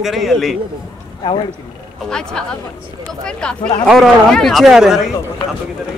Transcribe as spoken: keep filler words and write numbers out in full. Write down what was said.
करें या लें? अवॉइड करिए। अच्छा, अब तो फिर काफी और और हम पीछे आ रहे हैं। आप लोग इधर।